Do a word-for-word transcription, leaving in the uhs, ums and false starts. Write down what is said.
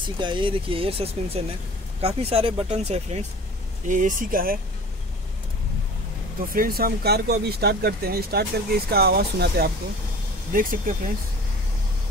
का ये देखिए एयर सस्पेंशन है, काफ़ी सारे बटन्स है फ्रेंड्स, ये एसी का है। तो फ्रेंड्स हम कार को अभी स्टार्ट करते हैं, स्टार्ट करके इसका आवाज़ सुनाते हैं आपको। देख सकते हैं फ्रेंड्स।